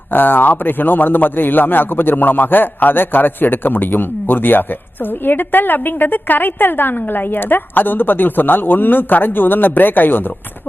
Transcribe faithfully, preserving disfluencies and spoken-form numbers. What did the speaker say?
ஆபரேஷனோ மருந்து மாத்திரையோ இல்லாமல் அக்குபஞ்சர் மூலமாக அதை கரைச்சி எடுக்க முடியும் உறுதியாக. ஸோ எடுத்தல் அப்படின்றது கரைத்தல் தானுங்களா ஐயா? அது அது வந்து பார்த்தீங்கன்னு சொன்னால் ஒன்று கரைஞ்சி வந்து பிரேக் ஆகி வந்துடும்.